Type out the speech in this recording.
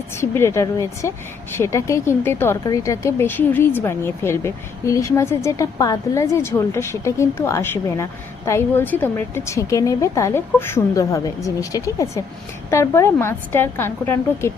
ছিবড়েটা রয়েছে সেটাকেই কিন্তু এই তরকারিটাকে বেশি রিচ বানিয়ে ফেলবে। ইলিশ মাছের যেটা পাতলা যে ঝোলটা সেটা কিন্তু আসবে না। তাই বলছি তোমরা একটু ছেঁকে নেবে, তাহলে খুব সুন্দর হবে জিনিসটা, ঠিক আছে। তারপরে মাছটার কানকো টানকো কেটে।